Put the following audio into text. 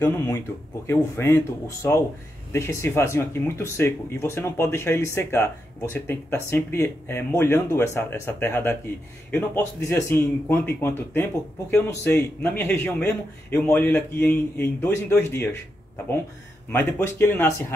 Muito, porque o vento, o sol deixa esse vasinho aqui muito seco e você não pode deixar ele secar. Você tem que estar sempre molhando essa terra daqui. Eu não posso dizer assim em quanto em quanto tempo, porque eu não sei. Na minha região mesmo, eu molho ele aqui em dois em dois dias, tá bom? Mas depois que ele nasce